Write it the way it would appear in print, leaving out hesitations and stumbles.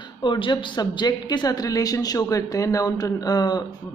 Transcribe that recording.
और जब सब्जेक्ट के साथ रिलेशन शो करते हैं नाउन।